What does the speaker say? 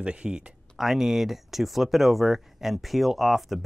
The heat. I need to flip it over and peel off the